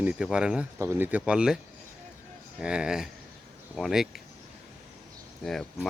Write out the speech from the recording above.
নিতে পারে না, তবে নিতে পারলে অনেক।